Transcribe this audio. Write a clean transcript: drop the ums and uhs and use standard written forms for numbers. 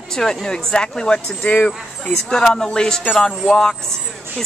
To it, knew exactly what to do. He's good on the leash, good on walks. He's